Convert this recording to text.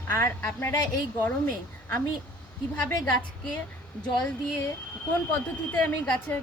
আর আপনারা এই গরমে আমি কিভাবে গাছকে জল দিয়ে কোন পদ্ধতিতে আমি গাছে।